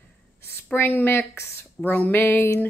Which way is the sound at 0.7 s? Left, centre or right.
Left.